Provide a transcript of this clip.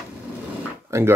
And go.